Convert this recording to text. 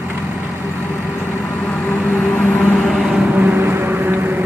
(no speech)